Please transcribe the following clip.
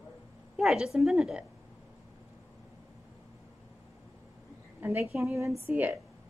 Yeah, I just invented it. And they can't even see it.